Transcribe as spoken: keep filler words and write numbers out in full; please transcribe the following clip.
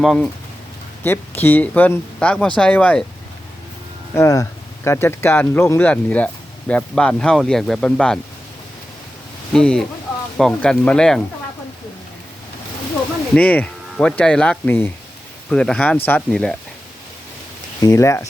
มองเก็บขี้เพิ่นตักมาใส่ไว้ เออการจัดการโรงเรือนนี่แหละ แบบบ้านเฮาเลี้ยงแบบบ้านๆนี่ป้องกันแมลง นี่หัวใจรักนี่ พืชอาหารสัตว์นี่แหละ นี่แหละ